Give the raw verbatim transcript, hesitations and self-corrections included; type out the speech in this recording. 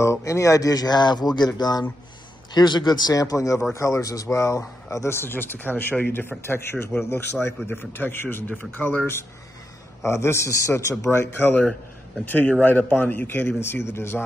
So any ideas you have, we'll get it done. Here's a good sampling of our colors as well. Uh, this is just to kind of show you different textures, what it looks like with different textures and different colors. Uh, this is such a bright color, until you're right up on it, you can't even see the design.